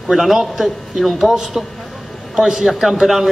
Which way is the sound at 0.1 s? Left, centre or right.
Centre.